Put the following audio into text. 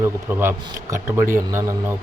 ప్రభా కట్టబడి ఉన్నానన్నావు.